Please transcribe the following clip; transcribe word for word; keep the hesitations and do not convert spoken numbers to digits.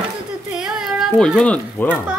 먹어도 돼요, 여러분? 오, 이거는 뭐야?